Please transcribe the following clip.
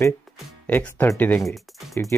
पे X30 देंगे, क्योंकि।